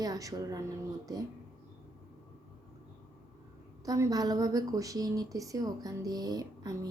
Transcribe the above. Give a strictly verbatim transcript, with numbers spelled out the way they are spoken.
আসল রান্নার মধ্যে। তো আমি ভালোভাবে কষিয়ে নিতেছি। ওখান দিয়ে আমি।